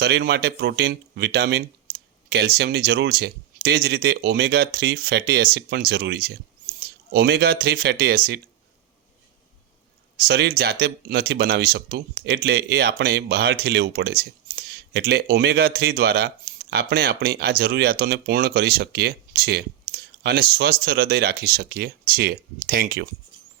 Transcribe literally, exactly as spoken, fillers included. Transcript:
શરીર માટે protein, vitamin, કેલ્શિયમની જરૂર છે, તે જ રીતે omega three fatty acid પણ જરૂરી છે. Omega three fatty acid શરીર જાતે નથી બનાવી શકતું, એટલે એ આપણે બહારથી લેવું પડે છે. એટલે ઓમેગા થ્રી દ્વારા આપણે આપણી આ જરૂરિયાતોને પૂર્ણ કરી શકીએ છીએ અને સ્વસ્થ હૃદય રાખી શકીએ છીએ. Thank you.